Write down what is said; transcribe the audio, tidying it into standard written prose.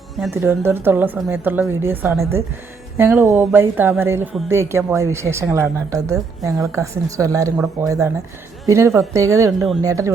ഞാൻ തിരുവനന്തപുരത്തുള്ള സമയത്തുള്ള വീഡിയോസാണിത്. ഞങ്ങൾ ഓബൈ താമരയിൽ ഫുഡ് കഴിക്കാൻ പോയ വിശേഷങ്ങളാണ് കേട്ടോ ഇത്. ഞങ്ങൾ കസിൻസും എല്ലാവരും കൂടെ പോയതാണ്. പിന്നെ ഒരു പ്രത്യേകതയുണ്ട്, ഉണ്ണിയേട്ടൻ.